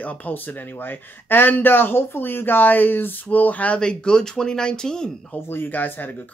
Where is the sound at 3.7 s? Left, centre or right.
Centre.